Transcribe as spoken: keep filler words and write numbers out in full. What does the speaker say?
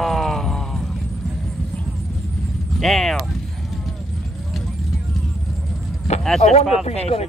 Damn. That's I wonder if he's going to